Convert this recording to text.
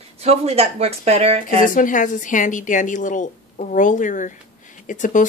So hopefully that works better. Because this one has this handy dandy little roller. It's supposed